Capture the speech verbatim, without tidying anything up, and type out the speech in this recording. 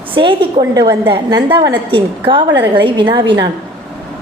சேதி கொண்டு வந்த நந்தவனத்தின் காவலர்களை வினாவினான்.